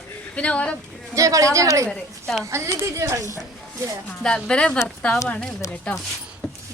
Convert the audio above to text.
പിന്നെ ഓരോ ട്ടോ. ഇവരെ ഭർത്താവാണ് ഇവര് കേട്ടോ.